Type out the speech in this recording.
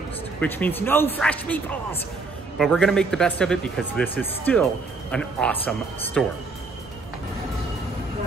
Which means no fresh meatballs. But we're gonna make the best of it because this is still an awesome store.